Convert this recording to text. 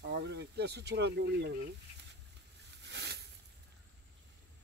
아, 그래. 깨 수출하는데 올리려고 그러네.